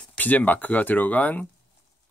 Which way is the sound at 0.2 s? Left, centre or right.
Left.